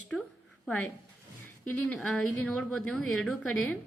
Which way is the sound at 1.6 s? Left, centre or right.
Centre.